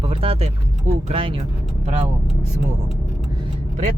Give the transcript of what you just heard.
Повертати у крайню праву смугу. При